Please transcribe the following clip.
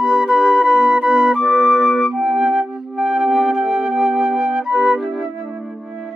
(no speech)